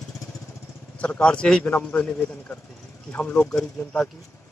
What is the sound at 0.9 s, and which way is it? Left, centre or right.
A man's voice, centre.